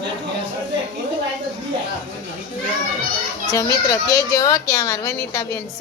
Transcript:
જો મિત્રો, કહેજો કે અમાર વનિતાબેન.